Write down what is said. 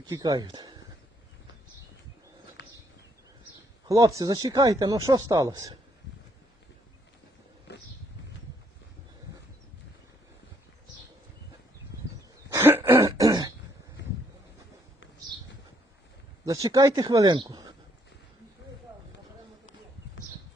Тікають. Хлопці, зачекайте, ну що сталося? Зачекайте хвилинку.